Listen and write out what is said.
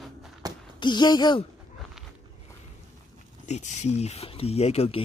Diego! Let's see if Diego gets.